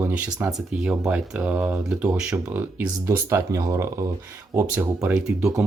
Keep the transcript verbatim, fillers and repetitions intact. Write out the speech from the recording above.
шістнадцять гігабайт е, для того, щоб із достатнього е, обсягу перейти до.